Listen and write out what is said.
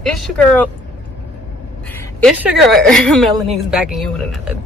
It's your girl Melanie's back in you with another.